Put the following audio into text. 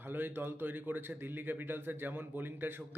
ভালোই দল তৈরি করেছে। দিল্লি ক্যাপিটালসের যেমন বোলিংটা শক্তি।